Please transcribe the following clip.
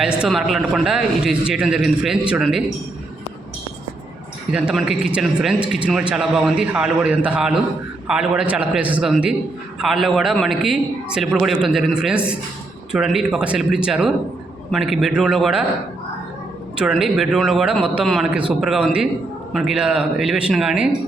టైల్స్తో మరకలు అంటకుండా ఇది చేయడం జరిగింది ఫ్రెండ్స్. చూడండి, ఇదంతా మనకి kitchen friends. Kitchen కూడా చాలా బాగుంది. హాల్ కూడా, ఇదంతా హాల్ కూడా చాలా ప్లేసెస్గా ఉంది. హాల్లో కూడా మనకి సెల్ఫ్లు కూడా ఇవ్వడం జరిగింది ఫ్రెండ్స్. చూడండి, ఇటు పక్క సెల్ఫ్లు ఇచ్చారు. మనకి బెడ్రూమ్లో కూడా చూడండి, బెడ్రూమ్లో కూడా మొత్తం మనకి సూపర్గా ఉంది. మనకి ఇలా ఎలివేషన్ కానీ.